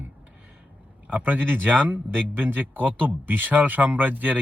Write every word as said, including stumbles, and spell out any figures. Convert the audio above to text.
আপনারা যদি যান, দেখবেন যে কত বিশাল সাম্রাজ্যের।